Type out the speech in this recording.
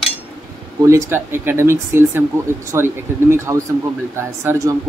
College का academic cell से हमको, sorry academic house से हमको मिलता है। सर जो हमको।